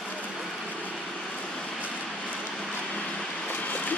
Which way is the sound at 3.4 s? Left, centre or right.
Left.